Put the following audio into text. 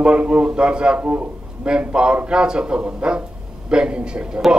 नम्बरको दर्जाको man power कहाँ छ त भन्दा ब्याङ्किङ सेक्टर।